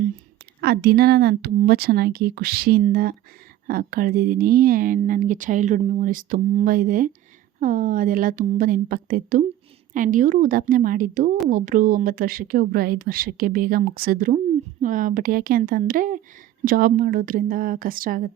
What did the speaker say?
ಆ ದಿನನ ನಾನು ತುಂಬ ಚೆನ್ನಾಗಿ ಖುಷಿಯಿಂದ ಕಳೆದಿದ್ದೀನಿ. ಆ್ಯಂಡ್ ನನಗೆ ಚೈಲ್ಡ್ಹುಡ್ ಮೆಮೊರೀಸ್ ತುಂಬ ಇದೆ, ಅದೆಲ್ಲ ತುಂಬ ನೆನಪಾಗ್ತಾಯಿತ್ತು. ಆ್ಯಂಡ್ ಇವರು ಉದಾಪನೆ ಮಾಡಿದ್ದು ಒಬ್ಬರು 9 ವರ್ಷಕ್ಕೆ, ಒಬ್ಬರು 5 ವರ್ಷಕ್ಕೆ ಬೇಗ ಮುಗಿಸಿದ್ರು. ಬಟ್ ಯಾಕೆ ಅಂತಂದರೆ ಜಾಬ್ ಮಾಡೋದ್ರಿಂದ ಕಷ್ಟ ಆಗುತ್ತೆ.